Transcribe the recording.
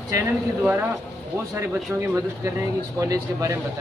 Channel के द्वारा बहुत सारे बच्चों की मदद कर रहे हैं कि इस कॉलेज के बारे में बता।